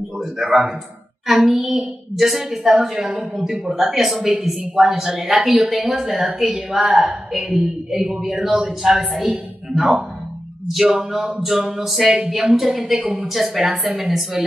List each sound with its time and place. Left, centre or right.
0.4 s a woman's voice: centre
1.2 s child singing: centre
1.6 s a woman's voice: centre
3.3 s a woman's voice: centre
3.6 s a woman's voice: centre
7.9 s a woman's voice: centre
10.8 s a woman's voice: centre